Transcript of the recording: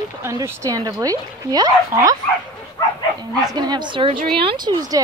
Understandably. Yeah, off. And he's going to have surgery on Tuesday.